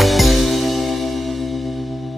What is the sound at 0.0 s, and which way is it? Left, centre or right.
Music, centre.